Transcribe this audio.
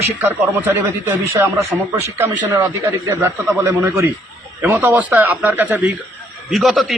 শিক্ষার কর্মচারী ব্যতীত এ বিষয়ে আমরা সমগ্র শিক্ষা মিশনের আধিকারিকদের ব্যর্থতা বলে মনে করি। এমত অবস্থায় আপনার কাছে বিগত 3